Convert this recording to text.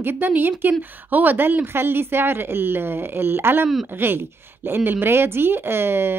جدا، ويمكن هو ده اللي مخلي سعر القلم غالي، لأن المراية دي.